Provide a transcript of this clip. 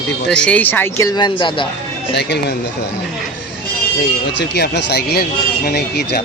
তো সেই cycle man দাদা। সাইকেল ম্যান দাদা। তো এবছর কি আপনার সাইকেলের মানে কি?